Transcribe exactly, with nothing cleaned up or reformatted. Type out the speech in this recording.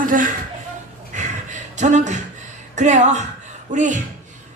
저는 그, 그래요. 우리.